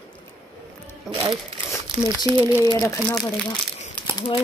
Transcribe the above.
Guys मिर्ची के लिए ये रखना पड़ेगा।